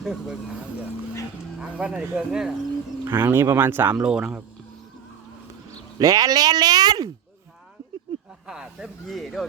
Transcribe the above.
เบิ่งหางเดียวหางพันในเครื่องเนี่ยน่ะ หางนี้ประมาณ3 โลนะครับแลนแลนแลน เบิ่งหาง เต็มที่เด้อ